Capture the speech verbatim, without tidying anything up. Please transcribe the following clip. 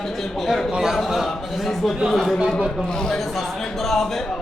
আপনাকে সাসপেন্ড করা হবে।